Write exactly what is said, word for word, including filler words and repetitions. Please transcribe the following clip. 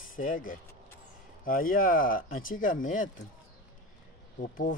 Cega. Aí, a, antigamente, o povo.